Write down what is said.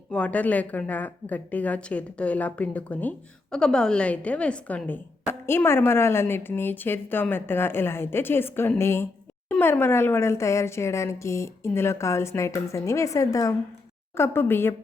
Water లేకుండా గట్టిగా చేతితో ఇలా పిండుకొని ఒక బౌల్లో అయితే వేసుకోండి. ఈ మరమరాలన్నిటినీ చేతితో మెత్తగా ఇలా అయితే చేసుకోండి. ఈ మరమరాల వడలు తయారు చేయడానికి ఇందులో కావాల్సిన ఐటమ్స్ అన్నీ వేసేద్దాం. కప్పు బియ్యం.